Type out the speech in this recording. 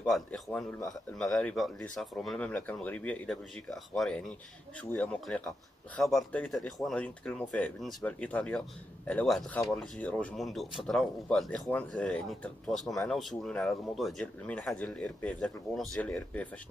بعض الاخوان المغاربة اللي سافروا من المملكة المغربية إلى بلجيكا، اخبار يعني شوية مقلقة. الخبر الثالث الاخوان غادي نتكلموا فيه بالنسبة لايطاليا على واحد الخبر اللي تيروج منذ فترة، وبعض الاخوان يعني تواصلوا معنا وسولونا على هذا الموضوع ديال المنحة ديال ال RPF، ذاك البونص ديال ال RPF.